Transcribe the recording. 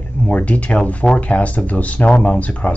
More detailed forecast of those snow amounts across